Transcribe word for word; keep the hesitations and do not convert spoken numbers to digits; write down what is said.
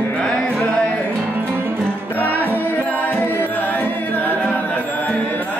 Рай, рай, рай, рай, рай, рай, рай.